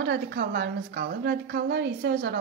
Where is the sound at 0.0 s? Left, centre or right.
Right.